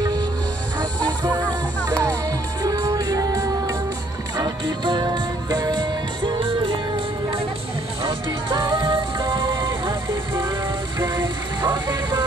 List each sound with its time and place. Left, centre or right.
1.9 s music: right
4.4 s music: right
8.0 s music: right